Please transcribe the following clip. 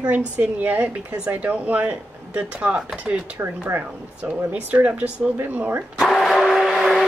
Fragrance in yet because I don't want the top to turn brown. So let me stir it up just a little bit more.